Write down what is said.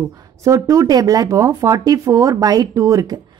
So 2 டேபிளாக இப்போது 44/2 இருக்குது.